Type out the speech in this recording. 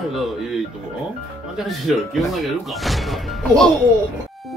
이또 학창 시절 기억나게 해줄까? 오.